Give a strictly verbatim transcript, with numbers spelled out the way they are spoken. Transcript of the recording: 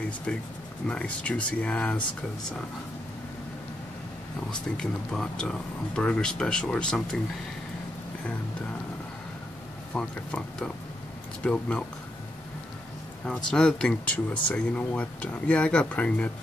Big, nice, juicy ass, 'cause uh, I was thinking about uh, a burger special or something, and uh, fuck, I fucked up. Spilled milk. Now it's another thing to uh, say, you know what? Uh, yeah, I got pregnant.